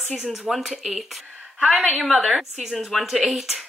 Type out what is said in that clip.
Seasons 1 to 8. How I Met Your Mother, seasons 1 to 8.